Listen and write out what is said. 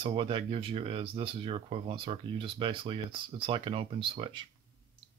So what that gives you is this is your equivalent circuit. You just basically, it's like an open switch.